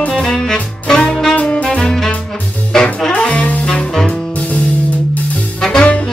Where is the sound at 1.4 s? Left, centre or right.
Left.